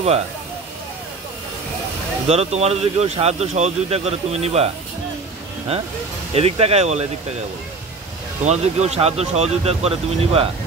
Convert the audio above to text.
ধরো তোমার যদি কেউ সাহায্য সহযোগিতা করে তুমি নিবা? হ্যাঁ, এদিক তাকায় বলো, এদিক তাকায় বলো। তোমার যদি কেউ সাহায্য সহযোগিতা করে তুমি নিবা?